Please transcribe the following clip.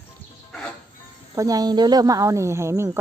พ่อใหญ่เร็วๆมาเอานี่ให้มิ่ง